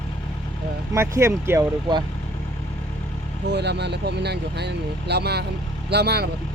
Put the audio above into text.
เออ มาเข้มเกี่ยวดีกว่า โทรเรามาแล้วพอมานั่งอยู่ให้นั่นนี่เรามาครับเรามาแล้วบ่